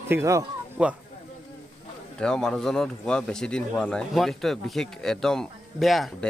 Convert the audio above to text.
ঠিক আছে, অঁ কোৱা। তেওঁ মানুহজনৰ ঢুকোৱা বেছি দিন হোৱা নাই। পৰিৱেশটো বিশেষ একদম বেয়া।